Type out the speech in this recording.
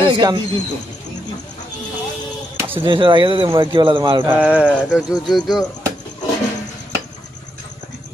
আসল জিনিসটা রাখিয়ে দে, কি বলা তোমার ওটা। হ্যাঁ, তো।